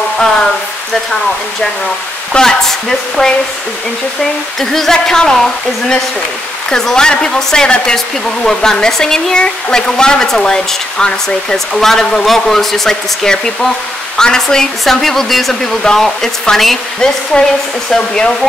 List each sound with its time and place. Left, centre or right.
2.3 s speech: centre